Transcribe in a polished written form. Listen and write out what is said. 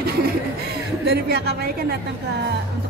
Dari pihak KPI kan datang ke untuk